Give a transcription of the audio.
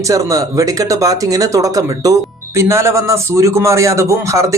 ചേർന്ന് വെടിക്കെട്ട് ബാറ്റിംഗിന് തുടക്കമിട്ടു. പിന്നാലെ വന്ന സൂര്യകുമാർ യാദവും ഹാർദിക്